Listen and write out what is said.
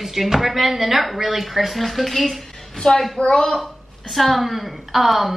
Gingerbread man. They're not really Christmas cookies. So I brought some